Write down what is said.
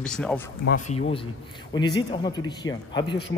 Bisschen auf Mafiosi. Und ihr seht auch natürlich hier, habe ich ja schon mal.